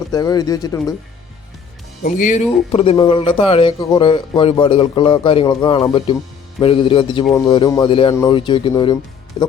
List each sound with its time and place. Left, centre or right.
0.1 s speech: centre
2.0 s speech: left